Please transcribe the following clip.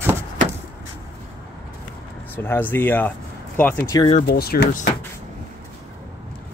This one has the cloth interior bolsters.